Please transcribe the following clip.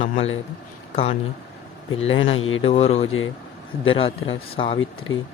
నమ్మలేదు. కానీ పెళ్ళైన 7వ రోజే అర్ధరాత్రి సావిత్రి.